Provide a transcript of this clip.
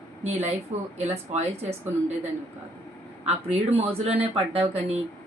నీ లైఫ్ ఇలా స్పాయిల్ చేసుకుని ఉండేదానివి కాదు. ఆ ప్రియుడు మోజులోనే పడ్డావు కానీ.